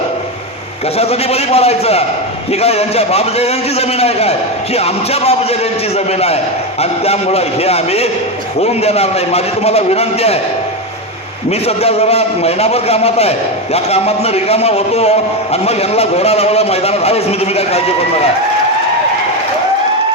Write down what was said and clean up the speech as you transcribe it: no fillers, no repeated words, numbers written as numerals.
कशासाठी बळी पाडायचं? ही काय यांच्या बापजायांची जमीन आहे काय? ही आमच्या बापजायांची जमीन आहे आणि त्यामुळं हे आम्ही होऊन देणार नाही. माझी तुम्हाला विनंती आहे, मी सध्या जरा महिनाभर कामात आहे, या कामातनं रिकामा होतो आणि मग यांना घोडा लावायला मैदानात आहेच मी, तुम्ही काय काळजी करू नका.